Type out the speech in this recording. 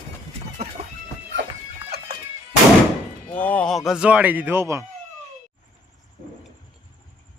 ઓહો, ગજવાડી દીધો પણ.